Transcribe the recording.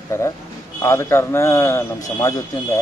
ಆದ ಕಾರಣ ನಮ್ಮ ಸಮಾಜ ವತಿಯಿಂದ.